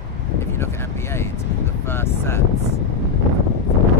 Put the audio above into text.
If you look at NBA, it's all the first sets.